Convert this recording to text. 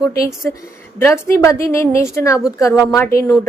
Narcotics ડ્રગ્સની બદીને નેસ્ત નાબૂદ કરવા માટે નો.